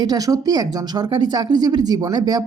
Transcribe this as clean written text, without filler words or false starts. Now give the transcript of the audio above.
এটা সত্যি একজন সরকারি চাকরিজীবীর জীবনে ব্যাপক।